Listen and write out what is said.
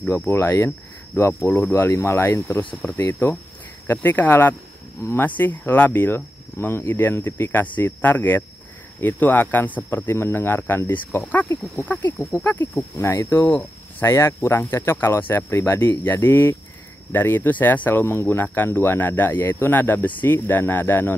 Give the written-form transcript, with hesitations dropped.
20 lain, 20, 25 lain, terus seperti itu. Ketika alat masih labil mengidentifikasi target, itu akan seperti mendengarkan disko kaki kuku kaki kuku kaki kuku. Nah, itu saya kurang cocok kalau saya pribadi. Jadi dari itu saya selalu menggunakan dua nada, yaitu nada besi dan nada non.